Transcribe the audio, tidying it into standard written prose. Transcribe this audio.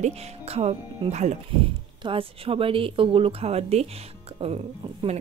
খাওয়া ভালো। তো আজ সবারই ওগুলো খাবার দিই, মানে।